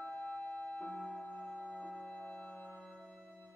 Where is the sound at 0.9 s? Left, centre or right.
Centre.